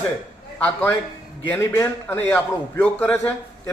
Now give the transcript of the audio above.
છે. આ કંઈક ગેનીબેન અને એ આપણો ઉપયોગ કરે છે.